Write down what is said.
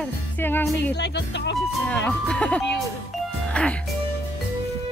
ꯁꯤ ꯑꯉꯥꯡꯅꯤꯒꯤ꯫ Like a dog.